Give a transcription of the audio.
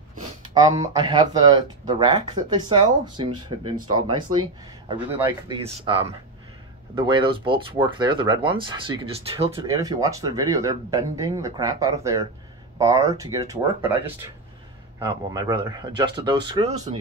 I have the rack that they sell. Seems installed nicely. I really like these, the way those bolts work there, the red ones. So you can just tilt it in. If you watch their video, they're bending the crap out of their bar to get it to work. But I just, well, my brother adjusted those screws and